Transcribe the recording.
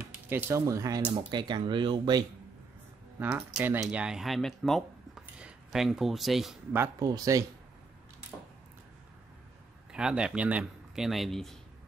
Cây số 12 là một cây cần Ryobi. Đó, cây này dài 2m1, phen Fuji, bát Fuji. Khá đẹp nha anh em. Cây này thì